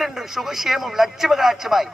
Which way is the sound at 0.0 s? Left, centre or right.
Centre.